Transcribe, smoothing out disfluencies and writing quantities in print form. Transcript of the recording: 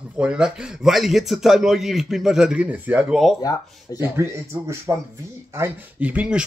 Freunde Nacht, weil ich jetzt total neugierig bin, was da drin ist. Ja, du auch? Ja, ich auch. Ich bin echt so gespannt, wie ein... Ich bin gespannt.